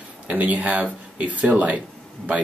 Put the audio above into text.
And then you have a fill light by